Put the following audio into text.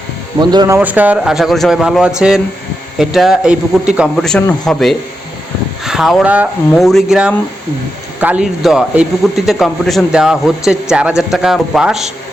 বন্ধুরা নমস্কার, আশা করি সবাই ভালো আছেন। এই পুকুরটি কম্পিটিশন হবে হাওড়া মৌরিগ্রাম কালিরদহ। এই পুকুরটিতে কম্পিটিশন দেওয়া হচ্ছে 4000 টাকা পাস।